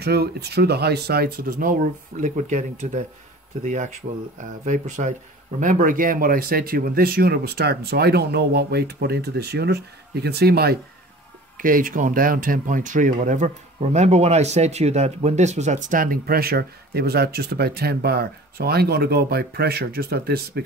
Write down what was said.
Through, it's through the high side, so there's no liquid getting to the actual vapor side. Remember again what I said to you when this unit was starting, so I don't know what weight to put into this unit. You can see my gauge going down 10.3 or whatever. Remember when I said to you that when this was at standing pressure, it was at just about 10 bar. So I'm going to go by pressure just at this.